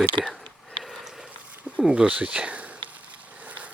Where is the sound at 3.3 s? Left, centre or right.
Right.